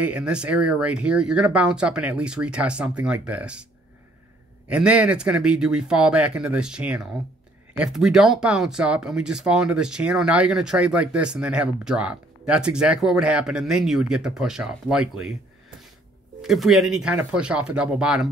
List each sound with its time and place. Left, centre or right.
0.0 s speech: centre
4.6 s speech: centre
16.3 s speech: centre